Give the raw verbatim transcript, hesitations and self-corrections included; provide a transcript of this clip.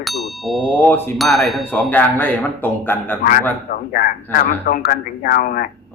สูตร โอ้สิมาได้ทั้งสองอย่างเลยมันตรงกันกัน มา ว่า ทั้งสองอย่าง ถ้ามันตรงกันถึงจะเอาไง